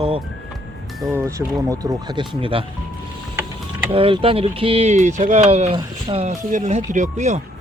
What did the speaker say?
또 집어넣도록 하겠습니다. 자, 일단 이렇게 제가 소개를 해드렸고요.